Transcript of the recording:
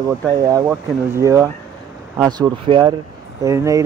Gota de agua que nos lleva a surfear en una.